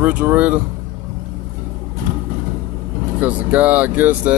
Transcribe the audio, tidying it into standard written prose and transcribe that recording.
Refrigerator, because the guy, I guess, that